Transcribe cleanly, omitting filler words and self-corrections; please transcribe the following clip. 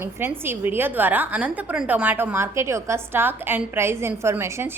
Friends, ఈ video ద్వారా Anantapuram tomato market యొక్క stock and price information.